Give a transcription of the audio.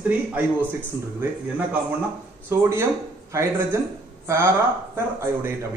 3IO6 இருக்குது. இது என்ன காம்பவுண்ட்னா sodium hydrogen para per iodate.